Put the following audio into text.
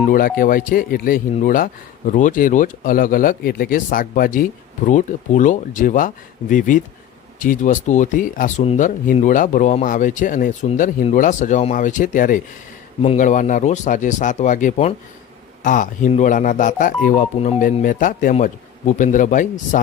હિંડોળા કહેવાય છે. એટલે હિંડોળા રોજે રોજ અલગ અલગ, એટલે કે શાકભાજી, ફ્રૂટ, ફૂલો જેવા વિવિધ ચીજ વસ્તુઓથી આ સુંદર હિંડોળા ભરવામાં આવે છે અને સુંદર હિંડોળા સજાવવામાં આવે છે. ત્યારે મંગળવારના રોજ સાંજે 7 વાગે પણ આ હિંડોળાના દાતા એવા પૂનમબેન મહેતા તેમજ ભૂપેન્દ્રભાઈ શાહ.